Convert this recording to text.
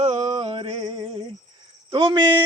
রে। তুমি।